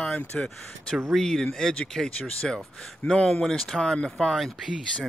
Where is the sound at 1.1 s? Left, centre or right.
Centre.